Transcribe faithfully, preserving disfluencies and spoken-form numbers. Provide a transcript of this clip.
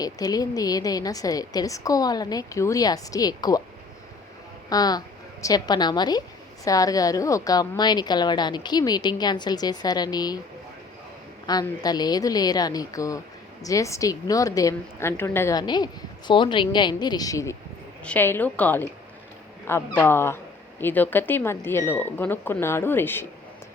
తెలియంది ఏదైనా సరే తెలుసుకోవాలనే క్యూరియాసిటీ ఎక్కువ. ఆఁ చెప్పనా మరి సార్ గారు ఒక అమ్మాయిని కలవడానికి మీటింగ్ క్యాన్సిల్ చేశారని? అంత లేదు లేరా నీకు. Just ignore them అంటుండగానే phone ring అయింది రిషిది. శైలు కాలింగ్. అబ్బా ఇదొకతి మధ్యలో గొణుక్కున్నాడు రిషి.